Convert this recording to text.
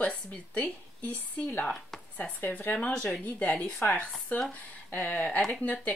Possibilité, ici, là, ça serait vraiment joli d'aller faire ça avec notre